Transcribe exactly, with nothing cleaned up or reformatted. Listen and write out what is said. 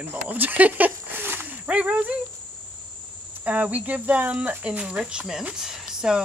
Involved. Right, Rosie? Uh, we give them enrichment. So.